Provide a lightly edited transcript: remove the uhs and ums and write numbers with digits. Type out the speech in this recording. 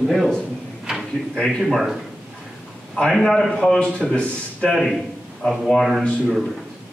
Nails. Thank you, Mark. I'm not opposed to the study of water and sewer rates.